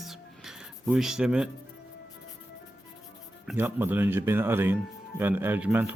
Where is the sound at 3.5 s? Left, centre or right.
Centre.